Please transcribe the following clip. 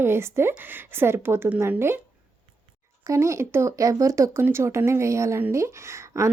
వేస్తే సరిపోతుందండి. కానీ ఎవరు తొక్కని చోటనే వేయాలండి.